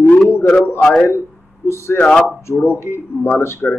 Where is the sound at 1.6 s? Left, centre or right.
Left.